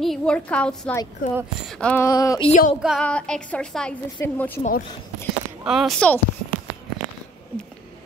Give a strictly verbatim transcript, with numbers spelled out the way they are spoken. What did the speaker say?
Workouts like uh, uh, yoga, exercises and much more. Uh, so.